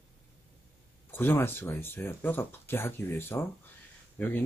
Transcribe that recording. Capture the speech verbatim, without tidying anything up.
고정할 수가 있어요. 뼈가 붙게 하기 위해서. 여기는.